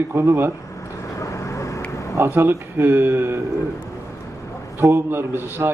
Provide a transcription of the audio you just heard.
Konu var. Atalık tohumlarımızı.